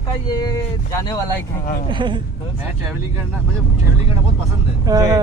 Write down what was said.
ये जाने वाला है। मैं ट्रैवलिंग करना, मुझे ट्रैवलिंग करना बहुत पसंद है।